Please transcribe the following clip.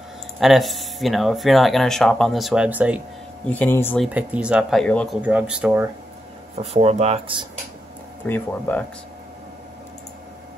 And if, you know, if you're not going to shop on this website, you can easily pick these up at your local drugstore for $4, $3 or $4.